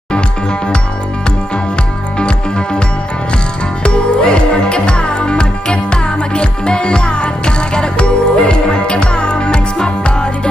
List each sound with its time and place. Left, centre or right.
2.1 s music: left
3.8 s music: left